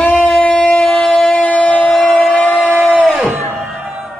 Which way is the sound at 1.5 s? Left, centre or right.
Left.